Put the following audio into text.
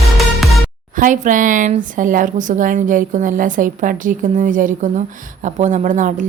Hi friends, എല്ലാവർക്കും സുഖമായെന്ന് വിചാരിക്കുന്നു. എല്ലാം സേഫായിട്ടിരിക്കുന്നു വിചാരിക്കുന്നു. അപ്പോൾ നമ്മുടെ നാട്ടിൽ